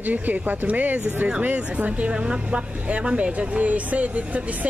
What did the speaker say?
De quê? 4 meses? 3 meses? Essa aqui é uma média de 6.